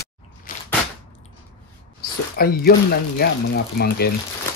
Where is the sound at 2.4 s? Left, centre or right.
Left.